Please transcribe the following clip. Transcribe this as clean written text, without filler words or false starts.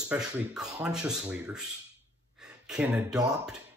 Especially conscious leaders can adopt